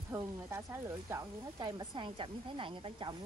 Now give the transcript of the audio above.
Thường người ta sẽ lựa chọn những cái cây mà sang trọng như thế này người ta trồng.